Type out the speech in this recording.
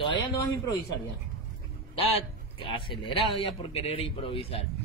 Todavía no vas a improvisar ya. Está acelerado ya por querer improvisar.